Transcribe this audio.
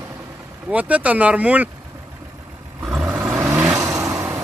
Вот это нормуль.